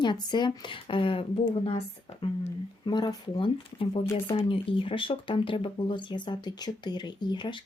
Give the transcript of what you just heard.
Це був у нас марафон по в'язанню іграшок. Там треба було зв'язати 4 іграшки.